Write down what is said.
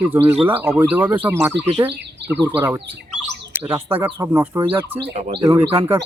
জমিগুলো অবৈধভাবে সব মাটি কেটে পুকুর করা হচ্ছে, রাস্তাঘাট সব নষ্ট হয়ে যাচ্ছে এবং এখানকার।